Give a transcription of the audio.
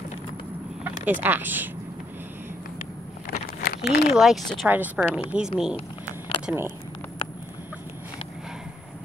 Is Ash. He likes to try to spur me. He's mean to me.